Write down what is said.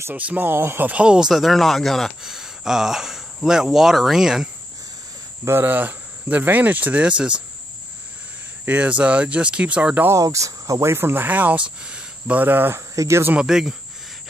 So small of holes that they're not gonna let water in. But the advantage to this is it just keeps our dogs away from the house, but it gives them a big